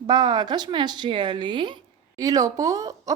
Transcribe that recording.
బాగా స్మాష్ చేయాలి. ఈలోపు.